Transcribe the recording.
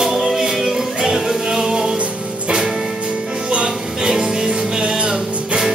You ever know what makes this man.